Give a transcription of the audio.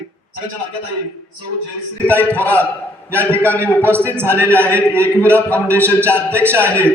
सगळ्यांच्या लाडक्या ताई सौ जयश्रीताई थोरात या ठिकाणी उपस्थित झालेले आहेत. एकविरा फाउंडेशनचे अध्यक्ष आहेत.